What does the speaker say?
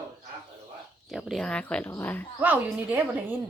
เจ้าบ่ได้หาข่อยหรอกว่า เว้าอยู่นี่เด้บ่ได้ยิน